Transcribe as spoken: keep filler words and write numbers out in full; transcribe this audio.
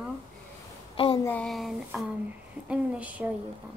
And then um, I'm gonna show you them.